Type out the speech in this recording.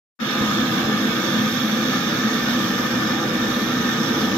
(no speech)